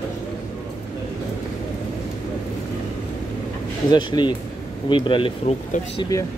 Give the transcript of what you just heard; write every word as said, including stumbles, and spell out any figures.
Зашли, выбрали фруктов себе.